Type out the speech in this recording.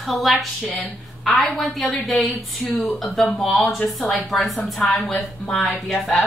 Collection. I went the other day to the mall just to like burn some time with my BFF.